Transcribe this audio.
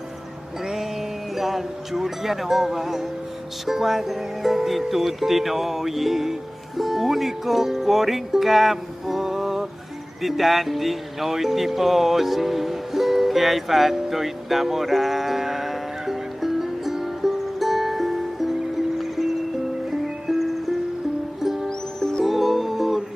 Real Giulianova, squadra di tutti noi, unico cuore in campo di tanti noi tifosi che hai fatto innamorare.